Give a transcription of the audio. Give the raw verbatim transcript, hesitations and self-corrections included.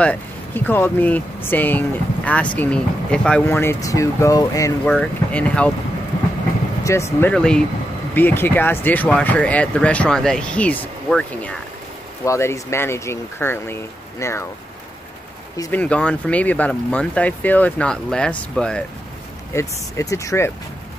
But he called me saying, asking me if I wanted to go and work and help just literally be a kick-ass dishwasher at the restaurant that he's working at, well, that he's managing currently now. He's been gone for maybe about a month, I feel, if not less, but it's, it's a trip.